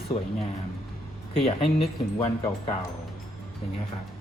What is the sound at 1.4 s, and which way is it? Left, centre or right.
A man's voice, centre.